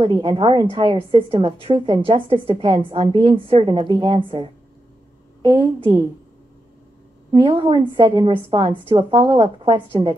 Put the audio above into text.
And our entire system of truth and justice depends on being certain of the answer. A.D. Mehlhorn said in response to a follow-up question that